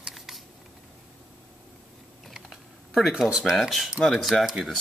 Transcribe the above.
Pretty close match. Not exactly the